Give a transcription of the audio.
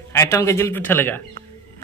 ᱟᱭᱴᱮᱢ ᱜᱮ ᱡᱤᱞ ᱯᱤᱴᱷᱟᱹ ᱞᱮᱠᱟ᱾